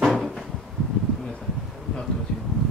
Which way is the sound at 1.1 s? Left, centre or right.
Centre.